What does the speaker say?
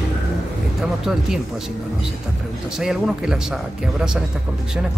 Estamos todo el tiempo haciéndonos estas preguntas. Hay algunos que abrazan estas convicciones.